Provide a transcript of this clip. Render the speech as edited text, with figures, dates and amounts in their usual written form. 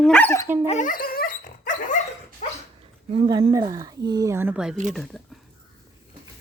ഞാൻ കണ്ടടാ. ഈ അവനെ പഴിപ്പിക്കട്ടെ.